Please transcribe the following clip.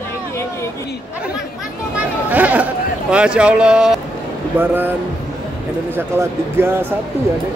Masya Allah. Lebaran Indonesia kalah 3-1 ya, Dek.